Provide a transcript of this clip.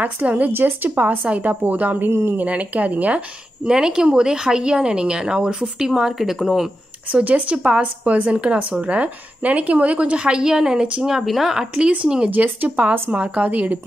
மேக்ஸில் வந்து just pass ஆகிட்டா போதும் அப்படின்னு நீங்கள் நினைக்காதீங்க. நினைக்கும் போதே ஹையாக நினைங்க, நான் ஒரு 50 மார்க் எடுக்கணும். So just pass பர்சனுக்கு நான் சொல்கிறேன், நினைக்கும் போதே கொஞ்சம் ஹையாக நினச்சிங்க அப்படின்னா அட்லீஸ்ட் நீங்கள் ஜஸ்ட் பாஸ் மார்க்காவது எடுப்பீங்க.